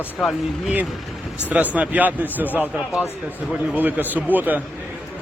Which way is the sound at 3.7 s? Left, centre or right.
Right.